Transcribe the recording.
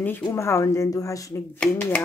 Nicht umhauen, denn du hast eine geniale.